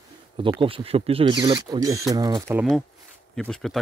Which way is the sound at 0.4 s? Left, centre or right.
Right.